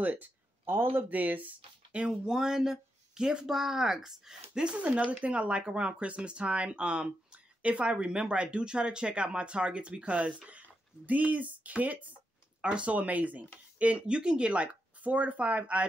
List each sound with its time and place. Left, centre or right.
0.0 s a sound: right
1.1 s speech: right
1.9 s speech: right
2.2 s speech: centre
4.7 s speech: right
12.6 s speech: right
12.9 s speech: right